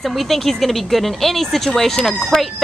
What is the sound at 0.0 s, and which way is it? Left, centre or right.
Speech, centre.